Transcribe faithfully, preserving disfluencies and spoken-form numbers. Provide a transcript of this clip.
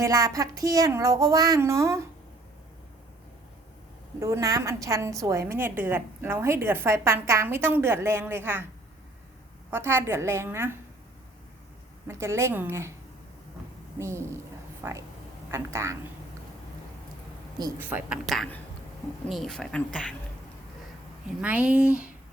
เวลาพักเที่ยงเราก็ว่างเนาะ ดูน้ำอัญชันสวยไหมเนี่ยเดือด เราให้เดือดไฟปานกลางไม่ต้องเดือดแรงเลยค่ะ เพราะถ้าเดือดแรงนะ มันจะเร่งไง นี่ไฟปานกลาง นี่ไฟปานกลาง นี่ไฟปานกลาง เห็นไหม